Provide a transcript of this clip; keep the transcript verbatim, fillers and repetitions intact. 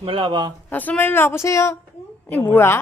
일로 와봐. 사스마 일로 와보세요. 이 뭐야?